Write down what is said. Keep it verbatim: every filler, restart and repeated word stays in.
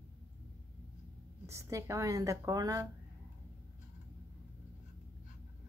Stick on in the corner.